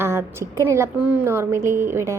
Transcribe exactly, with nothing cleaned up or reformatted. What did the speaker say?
Chicken ഉള്ളപ്പം normally ഇവിടെ.